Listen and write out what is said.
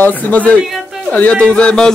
すいません。ありがとうございます。